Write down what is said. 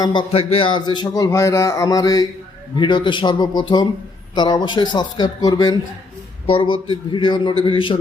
Number থাকবে। আর যে সকল ভাইরা আমার এই ভিডিওতে সর্বপ্রথম, তারা অবশ্যই সাবস্ক্রাইব করবেন পরবর্তী ভিডিও নোটিফিকেশন।